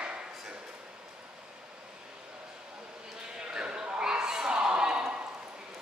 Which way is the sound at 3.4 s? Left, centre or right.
Right.